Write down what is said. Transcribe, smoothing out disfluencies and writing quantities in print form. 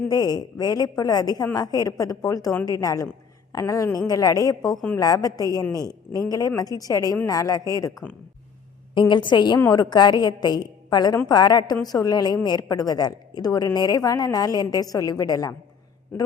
வேலைப்பளு அதிகமாக இருப்பது போல் தோன்றினாலும், ஆனால் நீங்கள் அடையப் போகும் லாபத்தை எண்ணி நீங்களே மகிழ்ச்சி அடையும் நாளாக இருக்கும். நீங்கள் செய்யும் ஒரு காரியத்தை பலரும் பாராட்டும் சூழ்நிலையும் ஏற்படுவதால் இது ஒரு நிறைவான நாள் என்றே சொல்லிவிடலாம்.